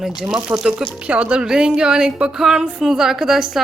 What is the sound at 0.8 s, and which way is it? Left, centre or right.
A woman's voice, right.